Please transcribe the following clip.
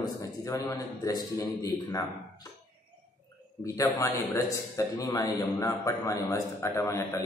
चितवनी माने दृष्टि यानी देखना। बिटप माने वृक्ष, तटनी माने यमुना, पट माने वस्त्र, अटा माने अट्टालिका।